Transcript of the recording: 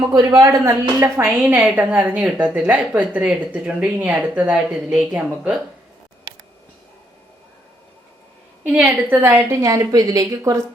നമുക്ക് ഒരുപാട് നല്ല ഫൈനായിട്ട് അങ്ങ് അരഞ്ഞു കിട്ടത്തില്ല. ഇപ്പോൾ ഇത്രയും എടുത്തിട്ടുണ്ട്. ഇനി അടുത്തതായിട്ട് ഞാനിപ്പോൾ ഇതിലേക്ക് കുറച്ച്